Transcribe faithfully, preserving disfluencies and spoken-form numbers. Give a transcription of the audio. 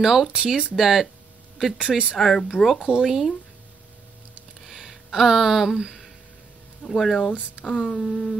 Notice that the trees are broccoli. Um, what else? Um.